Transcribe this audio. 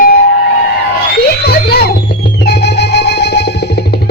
तीन मोज.